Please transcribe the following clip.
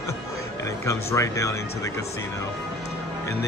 And it comes right down into the casino. And